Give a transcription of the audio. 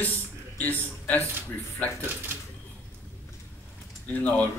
This is as reflected in our